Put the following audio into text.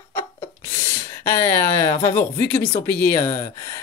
Enfin bon, vu que m'y sont payés.